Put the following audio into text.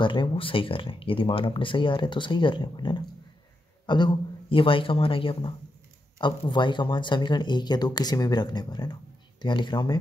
कर रहे हैं वो सही कर रहे हैं। यदि मान अपने सही आ रहे हैं तो सही कर रहे हैं अपन, है ना। अब देखो ये y का मान आ गया अपना। अब y का मान समीकरण 1 या 2 किसी में भी रखने पर, है ना। तो यहाँ लिख रहा हूँ मैं।